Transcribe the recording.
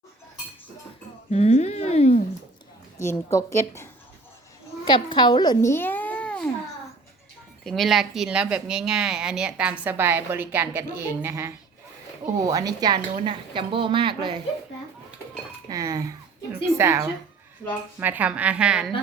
กินโกเก็ต กับเขาเหรอเนี่ย ถึงเวลากินแล้วแบบง่าย ๆ อันเนี้ยตามสบายบริการกันเองนะคะ โอ้โห อันนี้จานนู้นอะจัมโบ้มากเลย ลูกสาว มาทำอาหาร